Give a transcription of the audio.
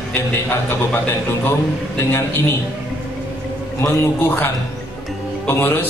MDA Kabupaten Klungkung dengan ini mengukuhkan pengurus.